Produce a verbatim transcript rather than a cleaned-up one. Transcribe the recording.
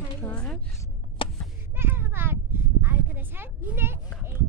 Var. Merhaba arkadaşlar. Yine e,